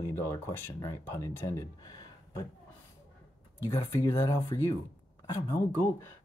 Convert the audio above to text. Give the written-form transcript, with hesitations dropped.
Dollar question, right? Pun intended. But you got to figure that out for you. I don't know. Go.